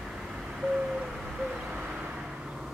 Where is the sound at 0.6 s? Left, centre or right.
Centre.